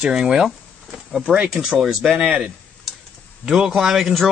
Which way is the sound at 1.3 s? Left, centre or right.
Centre.